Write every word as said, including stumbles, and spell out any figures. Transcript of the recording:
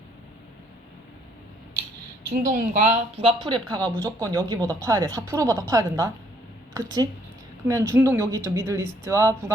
중동과 북아프리카가 무조건 여기보다 커야 돼. 사 퍼센트보다 커야 된다. 그치? 그러면 중동 여기 있죠. Middle East와 북.